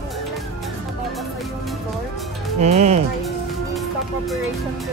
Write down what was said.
Nababasa yung floor. Stop operation.